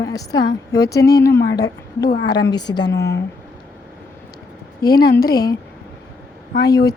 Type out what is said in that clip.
ಹೊಸ ಯೋಚನೆಯನ್ನು ಮಾಡಲು ಆರಂಭಿಸಿದನು. ಏನಂದರೆ ಆ.